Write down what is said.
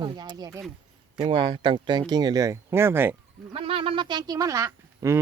ต้องยายเรียกเด่น ยังว่าตั้งแต่งกิ่งเรื่อยๆงามให้ มันมาแต่งกิ่งมันละ